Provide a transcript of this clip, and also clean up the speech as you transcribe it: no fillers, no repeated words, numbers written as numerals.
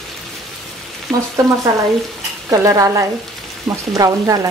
मस्त मसालाही कलर आला आहे, मस्त ब्राऊन झाला.